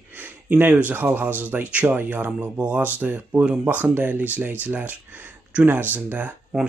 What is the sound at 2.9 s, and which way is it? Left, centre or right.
Speech, right.